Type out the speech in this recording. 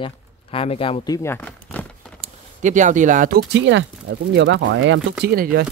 Nha, 20k một tuyếp nha. Tiếp theo thì là thuốc trĩ này. Đấy, cũng nhiều bác hỏi em thuốc trĩ này thì đây.